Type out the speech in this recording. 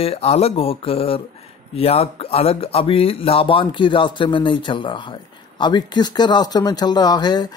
अलग होकर या अलग अभी लाबान की रास्ते में नहीं चल रहा है। अभी किसके रास्ते में चल रहा है?